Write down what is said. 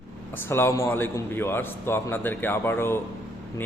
আসসালামু আলাইকুম ভিউয়ার্স, তো আপনাদেরকে আবারও নিয়ে